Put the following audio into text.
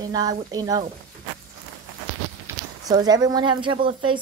Deny what they know. So is everyone having trouble with Facebook?